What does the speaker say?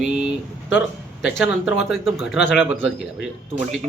तर त्याच्यानंतर मात्र एकदम घटना सगळ्या बदलत गेल्या. म्हणजे तू म्हटली की.